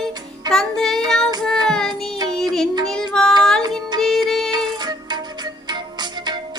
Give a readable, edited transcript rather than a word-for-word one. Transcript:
தந்தையாக நீர் என்னில் வாழ்கின்றீரே.